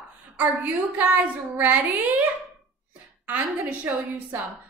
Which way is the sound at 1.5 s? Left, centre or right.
Right.